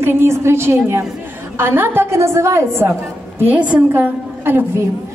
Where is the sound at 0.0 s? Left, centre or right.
Right.